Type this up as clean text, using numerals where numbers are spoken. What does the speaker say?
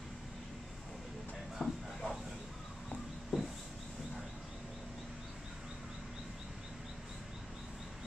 แพงมาก